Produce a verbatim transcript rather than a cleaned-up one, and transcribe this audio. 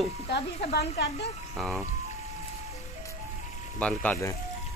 तो अभी इसे बंद कर दूं? हाँ, बंद कर दें।